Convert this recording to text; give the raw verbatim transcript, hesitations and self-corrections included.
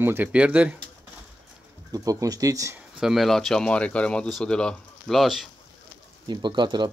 Multe pierderi. După cum știți, femela cea mare care m-a dus-o de la Blaj, din păcate la